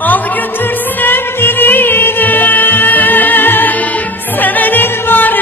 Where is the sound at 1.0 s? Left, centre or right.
Left.